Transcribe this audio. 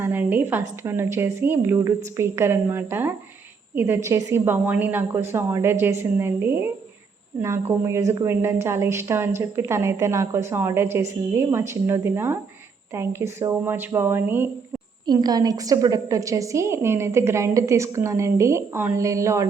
అండి. First one వచ్చేసి Bluetooth speaker అనమాట. ఇది వచ్చేసి భవానీ నా కోసం ఆర్డర్ చేసిందండి. నాకు మ్యూజిక్ వినడం చాలా ఇష్టం అని చెప్పి తనైతే నా కోసం ఆర్డర్ చేసింది, మా చిన్నొదిన. Thank you so much Bhavani. ఇంకా నెక్స్ట్ ప్రొడక్ట్ వచ్చేసి నేనైతే గ్రైండర్ తీసుకున్నానండి ఆన్లైన్లో.